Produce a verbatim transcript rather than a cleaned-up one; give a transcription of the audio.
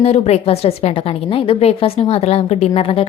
ഇന്നൊരു breakfast recipe ആട്ടോ കാണിക്കുന്നത്. ഇത് ബ്രേക്ക്ഫാസ്റ്റിന് മാത്രമല്ല, നമുക്ക് ഡിന്നറിനൊക്കെ.